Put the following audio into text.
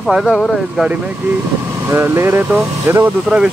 फ़ायदा हो रहा है इस गाड़ी में कि ले रहे तो ये देखो दूसरा।